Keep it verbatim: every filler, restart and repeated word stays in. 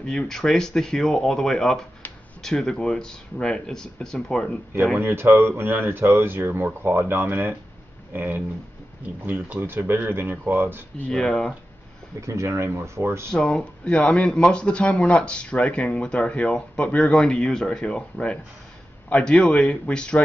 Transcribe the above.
You trace the heel all the way up to the glutes, right? It's it's important. thing. Yeah, when your toe, when you're on your toes, you're more quad dominant, and your glutes are bigger than your quads. So Yeah. It can generate more force. So, yeah, I mean, most of the time we're not striking with our heel, but we are going to use our heel, right? Ideally, we strike.